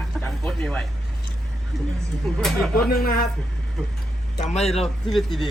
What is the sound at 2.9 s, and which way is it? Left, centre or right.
Speech, left.